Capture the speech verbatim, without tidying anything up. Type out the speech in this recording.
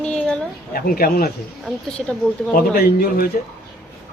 নিয়ে গেল। এখন কেমন আছে? আমি তো সেটা বলতে পারবো না। কতটা ইনজোর হয়েছে?